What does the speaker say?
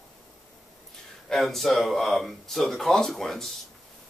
And so the consequence